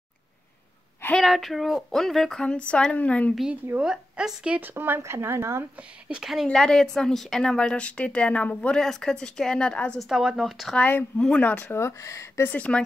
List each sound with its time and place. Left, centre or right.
1.2 s a woman's voice: centre; by 3.3 s left
3.8 s a woman's voice: centre
4.6 s speech: right
5.8 s speech: centre
6.4 s a woman's voice: centre
8.8 s a woman's voice: centre
9.9 s a woman's voice: centre
10.8 s speech: left
11.1 s a woman's voice: centre
11.4 s speech: left
12.0 s speech: left
12.5 s speech: left